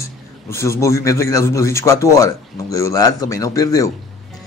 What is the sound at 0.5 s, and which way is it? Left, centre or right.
Speech, centre.